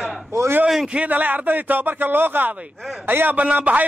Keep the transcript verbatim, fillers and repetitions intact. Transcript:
Hooyooyinkii dhalay ardaydii tababarka loo qaaday ayaa bannaanbaxay.